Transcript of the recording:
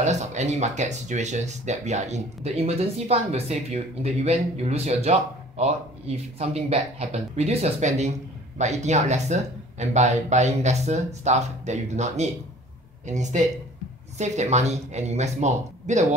Regardless of any market situations that we are in. The emergency fund will save you in the event you lose your job or if something bad happens. Reduce your spending by eating out lesser and by buying lesser stuff that you do not need. And instead, save that money and invest more. Build a